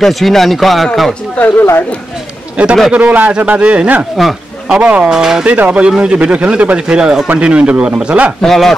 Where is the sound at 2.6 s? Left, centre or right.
Right.